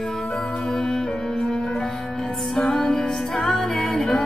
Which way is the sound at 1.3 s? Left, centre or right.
Centre.